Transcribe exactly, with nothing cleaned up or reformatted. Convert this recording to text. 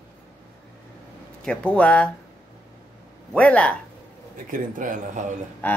Que púa. ¡Vuela! Quiere entrar a la jaula.